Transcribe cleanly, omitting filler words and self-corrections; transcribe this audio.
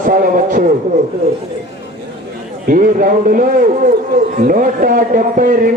కొనసాగవచ్చు. ఈ రౌండ్ లో 172.